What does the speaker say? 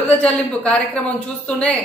బురద జల్లింపు కార్యక్రమం చూస్తూనే.